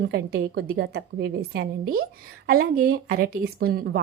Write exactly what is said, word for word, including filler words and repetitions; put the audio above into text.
కంటే కొద్దిగా తక్కువే వేసానండి. అలాగే అర టీ స్పూన్.